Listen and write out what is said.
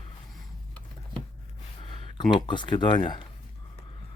Кнопка скидання.